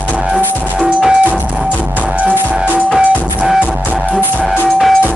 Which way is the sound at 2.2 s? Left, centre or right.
Right.